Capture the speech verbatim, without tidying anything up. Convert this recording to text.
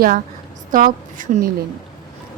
স্তব শুনিলেন।